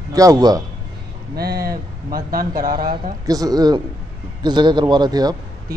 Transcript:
क्या हुआ? मैं मतदान करा रहा था। किस जगह करवा रहे थे आप?